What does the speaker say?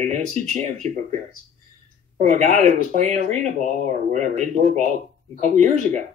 An NFC championship appearance from a guy that was playing arena ball or whatever, indoor ball a couple years ago.